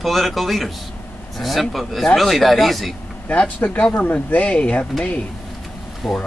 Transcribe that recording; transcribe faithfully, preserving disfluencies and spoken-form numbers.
Political leaders. It's as Right? simple. It's really that That's the gov- easy. That's the government they have made for.